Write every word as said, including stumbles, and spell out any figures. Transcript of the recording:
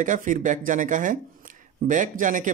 का फिर बैक जाने का है। बैक जाने के।